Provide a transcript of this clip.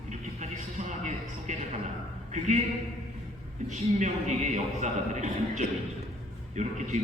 이렇게까지 수상하게 소개를 하나. 그게 신명기의 역사가들의 관점이죠. 이렇게 지금.